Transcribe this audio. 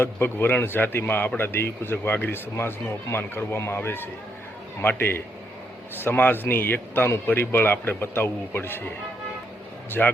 લગભગ વરણ જાતિમાં આપણા દેવી પૂજક વાઘરી સમાજનું અપમાન કરવામાં આવે છે. માટે સમાજની એકતાનું પરિબળ આપણે બતાવવું પડશે.